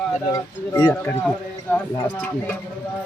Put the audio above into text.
ఇది అక్కడికి లాస్ట్కి.